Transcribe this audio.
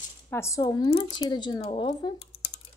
Passou uma, tira de novo.